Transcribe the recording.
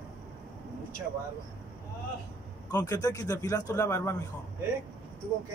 Mucha barba. ¿Con qué te depilas tú la barba, mijo? ¿Eh? ¿Tú con qué?